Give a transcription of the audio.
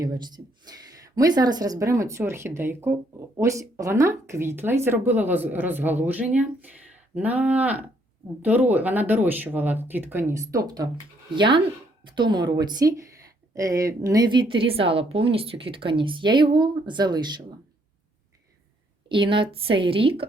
Гілочці. Ми зараз розберемо цю орхідейку. Ось вона квітла і зробила розгалуження вона дорощувала квітконіс. Тобто я в тому році не відрізала повністю квітконіс, я його залишила. І на цей рік.